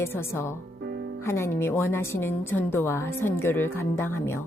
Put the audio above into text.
서서 하나님이 원하시는 전도와 선교를 감당하며.